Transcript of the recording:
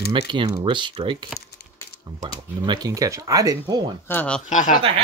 Namekian Wrist Strike. Oh, wow, Namekian Catch. I didn't pull one. What the